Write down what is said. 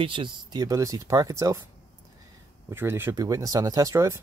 Features the ability to park itself, which really should be witnessed on a test drive.